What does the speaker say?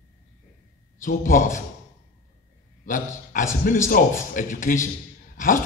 So powerful that as Minister of Education, I has